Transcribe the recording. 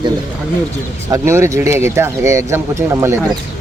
Agniveer GD. Agniveer GD ಆಗೈತಾ? Exam coaching ನಮ್ಮಲ್ಲಿ ಇದ್ರಿ.